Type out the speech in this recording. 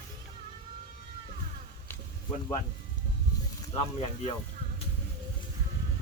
วันๆลำอย่างเดียว